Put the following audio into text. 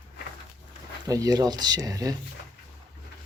Yeraltı şehri.